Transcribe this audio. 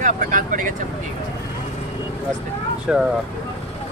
प्रकाश पड़ेगा, चमकेगा। अच्छा।